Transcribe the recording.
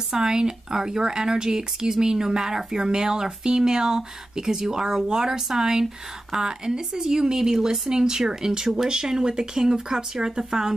Sign, or your energy, excuse me, no matter if you're male or female, because you are a water sign. And this is you maybe listening to your intuition with the King of Cups here at the